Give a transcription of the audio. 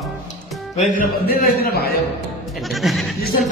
Ready na ba? Hindi, ready na ba kayo? Hindi.